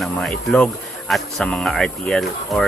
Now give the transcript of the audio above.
Ng mga itlog at sa mga RTL or